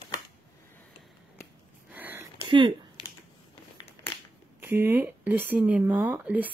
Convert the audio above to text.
Tu, le cinéma. Le.